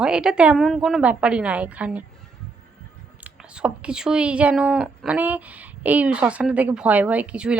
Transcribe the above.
এটা তেমন কোনো ব্যাপারই না এখানে। সব কিছুই যেন মানে এই শ্মশানটা দেখে ভয় ভয় কিছুই।